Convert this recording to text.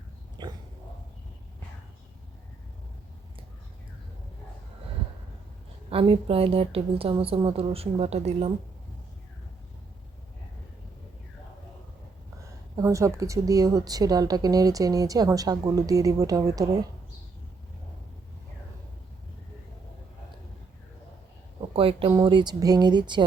আমি প্রায় 1.5 টেবিল চামচের মতো রসুন বাটা দিলাম। এখন সব কিছু দিয়ে হচ্ছে ডালটাকে নেড়ে চেয়ে নিয়েছি। এখন শাকগুলো দিয়ে দিব এটার ভিতরে। কয়েকটা মরিচ ভেঙে দিচ্ছি।